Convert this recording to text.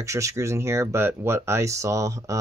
Extra screws in here, but what I saw